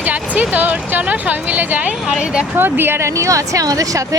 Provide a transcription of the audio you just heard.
যাচ্ছি, তো চলো সবাই মিলে যাই। আর এই দেখো দিয়ারানিও আছে আমাদের সাথে।